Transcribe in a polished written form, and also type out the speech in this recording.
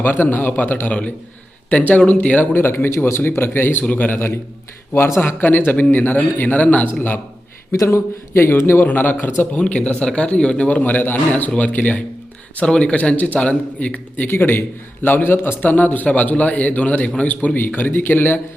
लाभार्थ्यांना अपात्र ठरवले. त्यांच्याकडून 13 कोटी रकमेची वसुली प्रक्रियाही सुरू करण्यात आली. वारसा हक्काने जमीन येणाऱ्यांनाच लाभ. मित्रांनो, या योजनेवर होणारा खर्च पाहून केंद्र सरकारने योजनेवर मर्यादा आणण्यास सुरुवात केली आहे. सर्व निकषांची चाळण एकीकडे लावली जात असताना दुसऱ्या बाजूला 2019 पूर्वी खरेदी केलेल्या.